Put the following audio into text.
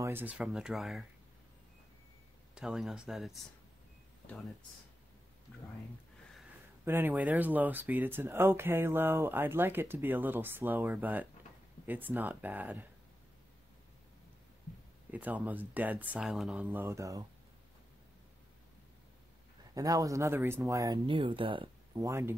Noise is from the dryer, telling us that it's done its drying. But anyway, there's low speed. It's an okay low. I'd like it to be a little slower, but it's not bad. It's almost dead silent on low, though. And that was another reason why I knew the winding